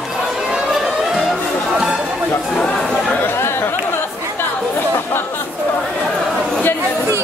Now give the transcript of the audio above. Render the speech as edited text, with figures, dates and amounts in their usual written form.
Però non me l'aspettavo.